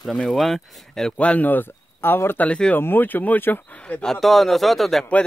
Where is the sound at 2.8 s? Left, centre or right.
Left.